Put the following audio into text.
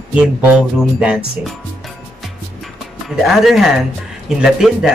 in ballroom dancing. On the other hand, in Latindadd,